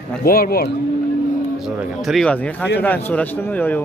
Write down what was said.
Bor, bor. Zo'r ekan. Tirik vaznga qanchadan so'rashdimi yo yo'q?